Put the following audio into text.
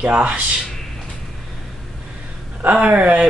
Gosh. Alright,